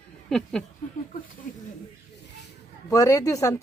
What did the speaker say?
बरेच दिवसांनी.